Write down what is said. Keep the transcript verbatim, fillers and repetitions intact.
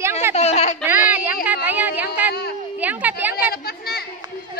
Diangkat. Nah, diangkat, ayo diangkat. Diangkat, diangkat. Lepas, nak.